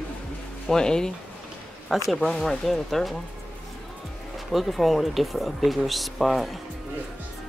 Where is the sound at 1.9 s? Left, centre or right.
Centre.